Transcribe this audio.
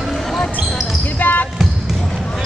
What? Get it back.